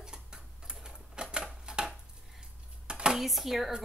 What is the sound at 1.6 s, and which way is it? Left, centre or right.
Chopping, centre.